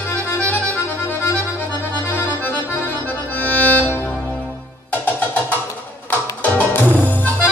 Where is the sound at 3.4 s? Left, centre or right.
Left.